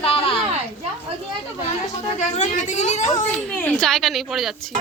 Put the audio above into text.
জায়গা নেই, পড়ে যাচ্ছি।